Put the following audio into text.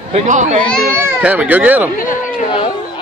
Cameron, go get him.